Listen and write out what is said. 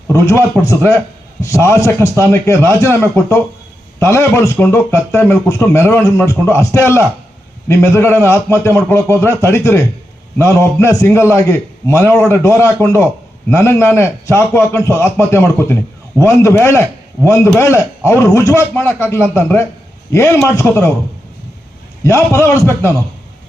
ರುಜುವಾತ್ ಪಡಿಸಿದ್ರೆ ಶಾಸಕ ಸ್ಥಾನಕ್ಕೆ ರಾಜೀನಾಮೆ ಕೊಟ್ಟು, ತಲೆ ಬಳಸ್ಕೊಂಡು, ಕತ್ತೆ ಮೇಲೆ ಕುಡ್ಸ್ಕೊಂಡು, ಮೆರವಣಿಗೆ ಮಾಡಿಸ್ಕೊಂಡು, ಅಷ್ಟೇ ಅಲ್ಲ, ನಿಮ್ಮ ಎದುರುಗಡೆ ಆತ್ಮಹತ್ಯೆ ಮಾಡ್ಕೊಳಕ್ ಹೋದ್ರೆ ತಡಿತೀರಿ. ನಾನು ಒಬ್ಬನೇ ಸಿಂಗಲ್ ಆಗಿ ಮನೆ ಒಳಗಡೆ ಡೋರ್ ಹಾಕೊಂಡು ನನಗೆ ನಾನೇ ಚಾಕು ಹಾಕೊಂಡು ಆತ್ಮಹತ್ಯೆ ಮಾಡ್ಕೋತೀನಿ. ಒಂದು ವೇಳೆ ಅವ್ರು ರುಜುವಾತ್ ಮಾಡೋಕ್ಕಾಗಲಿಲ್ಲ ಅಂತಂದ್ರೆ ಏನ್ ಮಾಡಿಸ್ಕೋತಾರೆ ಅವರು? ಯಾವ ಪದ ಬಳಸ್ಬೇಕು ನಾನು?